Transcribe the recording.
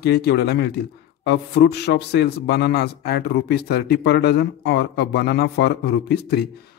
केळी केवढ्याला मिळतील? A fruit shop sells bananas at ₹30 per dozen or a banana for ₹3.